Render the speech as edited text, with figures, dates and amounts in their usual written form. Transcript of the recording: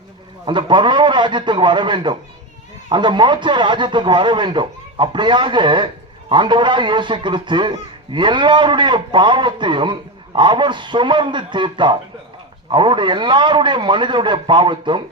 அந்த பரலோக ராஜ்யத்துக்கு வர வேண்டும், அந்த மோட்ச ராஜ்யத்துக்கு வர வேண்டும். அப்படியாக ஆண்டவராக இயேசு கிறிஸ்து எல்லாருடைய பாவத்தையும் அவர் சுமந்து தீர்த்தார். அவருடைய எல்லாருடைய மனிதனுடைய பாவத்தும்.